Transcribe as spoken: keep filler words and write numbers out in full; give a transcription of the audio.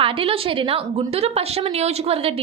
పార్టీలో చేరిన గుంటూరు పశ్చిమ నియోజకవర్గ.